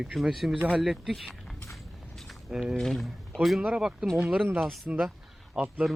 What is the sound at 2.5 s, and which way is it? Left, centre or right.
Speech, centre.